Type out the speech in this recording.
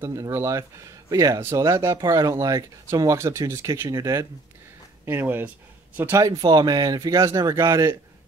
In real life. But yeah, so that part I don't like. Someone walks up to you and just kicks you and you're dead. Anyways, so Titanfall, man, if you guys never got it,